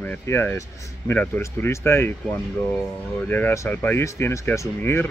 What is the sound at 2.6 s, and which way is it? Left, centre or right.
Speech, centre.